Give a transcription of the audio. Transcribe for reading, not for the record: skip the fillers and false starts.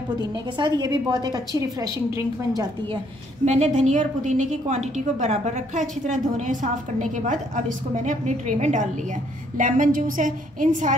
पुदीने के साथ, ये भी बहुत एक अच्छी रिफ्रेशिंग ड्रिंक बन जाती है। मैंने धनिया और पुदीने की क्वांटिटी को बराबर रखा है। अच्छी तरह धोने और साफ़ करने के बाद अब इसको मैंने अपनी ट्रे में डाल लिया है। लेमन जूस है, इन सारे।